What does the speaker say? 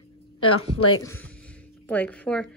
No, like 4.